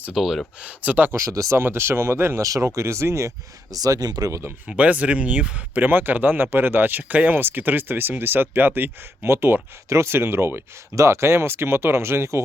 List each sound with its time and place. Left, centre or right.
0.1 s speech: centre
0.6 s speech: right
1.1 s speech: right
1.5 s speech: right
2.4 s speech: right
2.6 s speech: right
4.3 s speech: right
4.6 s speech: centre; by 12.4 s right